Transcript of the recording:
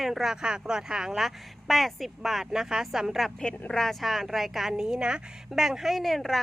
ราคากระถางละ 80 บาทนะคะสำหรับเพชรราชารายการนี้นะ แบ่งให้ในรา